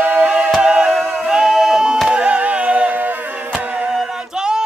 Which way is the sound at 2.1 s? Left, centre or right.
Right.